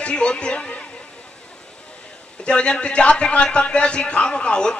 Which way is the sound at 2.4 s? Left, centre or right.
Left.